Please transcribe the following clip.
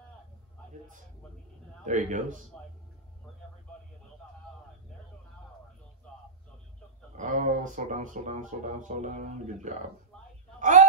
There he goes. Oh, slow down, slow down, slow down, slow down. Good job. Oh!